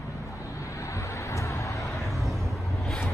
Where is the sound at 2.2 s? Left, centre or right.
Centre.